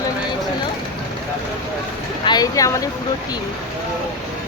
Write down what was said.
নিয়েছিল। আর এই যে আমাদের পুরো টিম।